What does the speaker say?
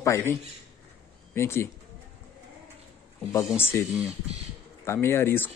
Pai, vem. Vem aqui. O bagunceirinho. Tá meio arisco.